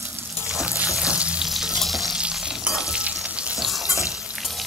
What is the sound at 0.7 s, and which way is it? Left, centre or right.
Water, centre.